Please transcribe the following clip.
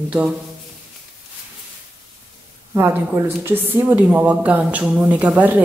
Vado in quello successivo, di nuovo aggancio un'unica barretta.